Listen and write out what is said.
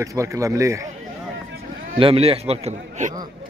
تبارك الله مليح، لا مليح تبارك الله.